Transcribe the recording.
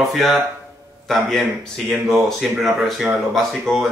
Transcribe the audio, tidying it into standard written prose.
También siguiendo siempre una progresión en los básicos.